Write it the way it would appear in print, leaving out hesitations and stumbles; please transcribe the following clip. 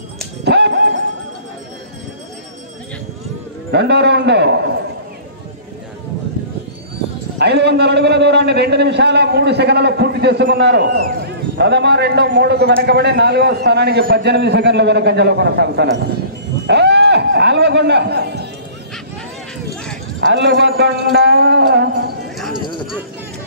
రెండో రౌండ్ 500 అడుగుల దూరాన్ని 2 నిమిషాల 3 సెకండ్లలో పూర్తి చేసుకున్నారు. ప్రథమ, 2, 3కు వెనకబడి నాలుగవ స్థానానికి 18 సెకండ్ల వెనకంజలో కొనసాగుతున్నారు. అల్వకొండ అల్వకొండ.